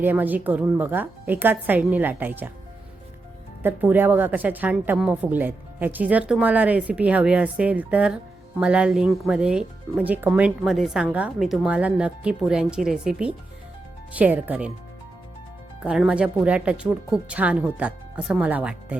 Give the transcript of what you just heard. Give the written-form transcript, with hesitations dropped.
माझी करून बघा, एकाच साईडने लाटायच्या. तर पुऱ्या बघा कशा छान टम्म फुगल्या आहेत. ह्याची जर तुम्हाला रेसिपी हवी असेल तर मला लिंकमध्ये म्हणजे कमेंटमध्ये सांगा, मी तुम्हाला नक्की पुऱ्यांची रेसिपी शेअर करेन, कारण माझ्या पुऱ्या टचवूड खूप छान होतात असं मला वाटतंय.